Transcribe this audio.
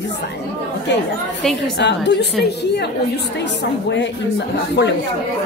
Design. Okay. Thank you so much. Do you stay here or you stay somewhere in Hollywood?